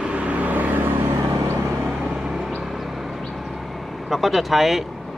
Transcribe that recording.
เราก็จะใช้